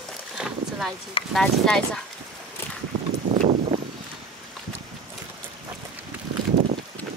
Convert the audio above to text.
这垃圾，垃圾来上。